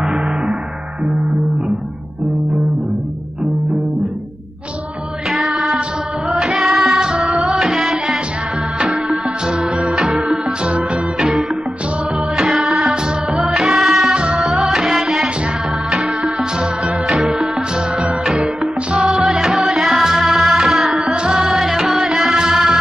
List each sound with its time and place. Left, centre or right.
0.0 s gong: centre
5.3 s music: centre
12.4 s music: centre
14.1 s music: right
14.4 s music: centre